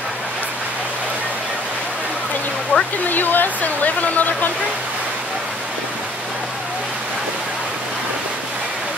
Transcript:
Can you work in the U.S. and live in another country?